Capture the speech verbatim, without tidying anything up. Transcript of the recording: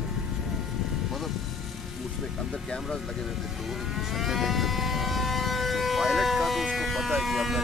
मतलब उसमें अंदर कैमराज लगे हुए थे, तो वो इनकी शक्लें देख रहे थे। तो पायलट का तो उसको पता है कि अब मैं।